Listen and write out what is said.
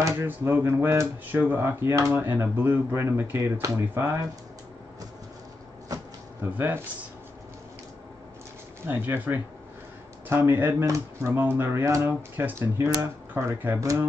Rogers, Logan Webb, Shogo Akiyama, and a blue Brendan McKay to 25. The Vets. Hi, Jeffrey. Tommy Edman, Ramon Laureano, Keston Hiura, Carter Kieboom,